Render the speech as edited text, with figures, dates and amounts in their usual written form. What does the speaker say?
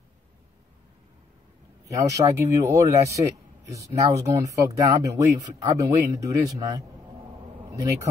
Yahushua give you the order, that's it. Now it's going the fuck down. I've been waiting to do this, man. Then they come.